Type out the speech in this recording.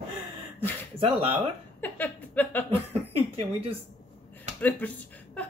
Is that allowed? No. Can we just...